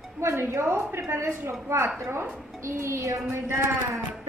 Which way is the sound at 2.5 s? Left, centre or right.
Right.